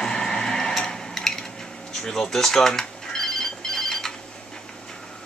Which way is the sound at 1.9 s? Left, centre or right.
Centre.